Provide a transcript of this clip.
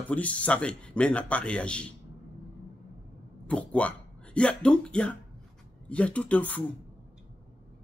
Police savait, mais elle n'a pas réagi. Pourquoi? Donc, il y a tout un flou.